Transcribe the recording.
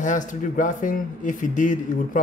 Has 3D graphing. If he did, he would probably